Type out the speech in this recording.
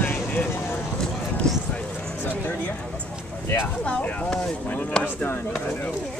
Is that third year? Yeah. Hello. Yeah. Almost done. I know.